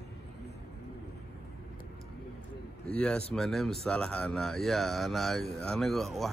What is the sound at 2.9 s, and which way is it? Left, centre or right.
Speech, centre.